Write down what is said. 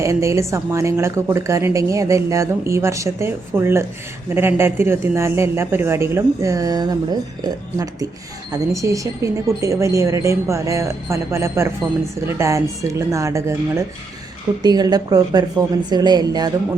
എന്തെങ്കിലും സമ്മാനങ്ങളൊക്കെ കൊടുക്കാനുണ്ടെങ്കിൽ അതെല്ലാതും ഈ വർഷത്തെ ഫുള്ള് അങ്ങനെ 2024-ലെ എല്ലാ പരിപാടികളും നമ്മൾ നടത്തി. അതിനുശേഷം പിന്നെ വലിയവരുടെയും പല പല പല പെർഫോമൻസുകൾ, ഡാൻസുകൾ, നാടകങ്ങൾ, കുട്ടികളുടെ പെർഫോമൻസുകൾ എല്ലാതും.